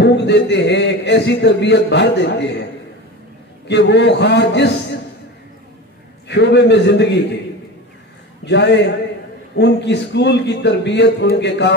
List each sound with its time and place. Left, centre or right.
0.0 s a man's voice: left
3.6 s a man's voice: left
6.2 s a man's voice: left
8.5 s a man's voice: left